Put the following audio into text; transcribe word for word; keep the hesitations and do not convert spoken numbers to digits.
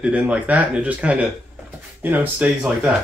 It in like that, and it just kind of, you know, stays like that.